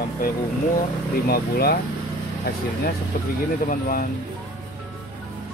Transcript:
Sampai umur 5 bulan hasilnya seperti gini teman-teman.